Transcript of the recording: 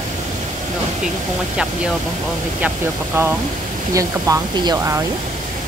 នោះគេកំពុងចាប់យកបងប្អូនគេចាប់យកបកងយើងកំងគេយកឲ្យ។